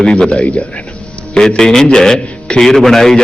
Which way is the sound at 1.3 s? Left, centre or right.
Centre.